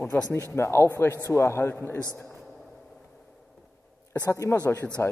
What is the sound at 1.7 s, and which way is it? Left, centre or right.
Speech, left.